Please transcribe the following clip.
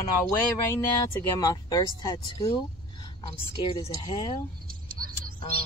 On our way right now to get my first tattoo. I'm scared as hell.